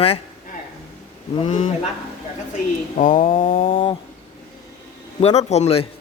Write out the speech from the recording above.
ไหม ใช่ อืม ไปรัดกับคัสซี อ๋อ เหมือนรถผมเลย